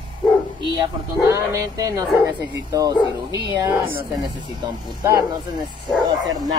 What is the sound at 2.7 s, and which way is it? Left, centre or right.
Speech, centre.